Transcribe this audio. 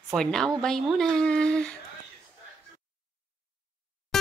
For now, bye muna!